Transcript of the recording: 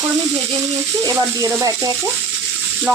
আমি ভেজে নিয়েছি, এবার দিয়ে দেবো একে একে।